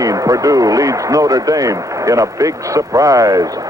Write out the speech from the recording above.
Purdue leads Notre Dame in a big surprise.